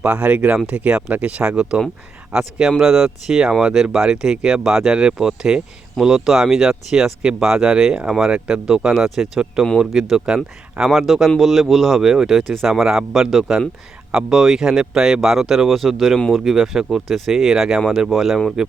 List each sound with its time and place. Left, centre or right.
0.0 s speech: right
10.9 s speech: centre